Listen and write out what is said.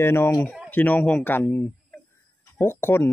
ພີ່ນ້ອງຮ່ວມກັນຫົກຄົນ.